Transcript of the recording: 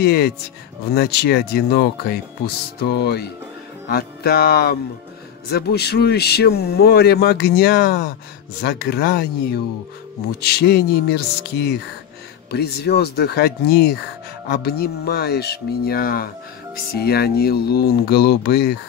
Петь в ночи одинокой, пустой. А там, за бушующим морем огня, за гранью мучений мирских, при звездах одних обнимаешь меня в сиянии лун голубых.